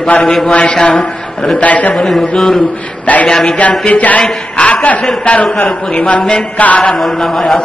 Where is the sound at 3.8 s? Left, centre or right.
Left.